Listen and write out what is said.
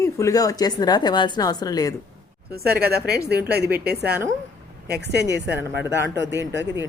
ఫుల్గా వచ్చేసిన తర్వాత ఇవ్వాల్సిన అవసరం లేదు. చూసారు కదా ఫ్రెండ్స్, దీంట్లో ఇది పెట్టేశాను, ఎక్స్చేంజ్ చేశాను అనమాట. దాంట్లో దీంట్లోకి.